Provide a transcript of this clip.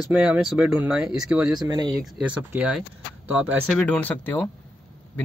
इसमें हमें सुबह ढूंढना है, इसकी वजह से मैंने ये सब किया है। तो आप ऐसे भी ढूंढ सकते हो।